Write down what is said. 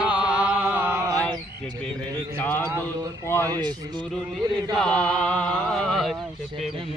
যে প্রেমের চাদর ওয়েস করুনির গায়, সে প্রেম।